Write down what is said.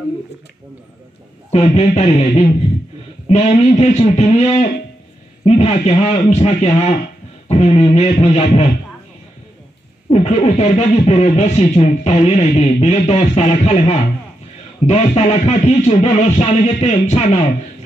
Complain ta rilai di. Tma hing khe chung tini yo mpha keha, bsa keha, khongnoi ye thanng ja pho. Uttor Gazipur wo bosi chung tao ye nai di, bini 10 tala khalai ha. 10 tala kha khe chung bo no sa nai khe te bsa nang.